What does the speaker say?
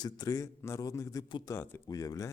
33 народних депутати. Уявляєте?